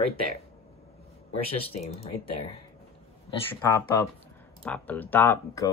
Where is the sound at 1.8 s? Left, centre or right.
Centre.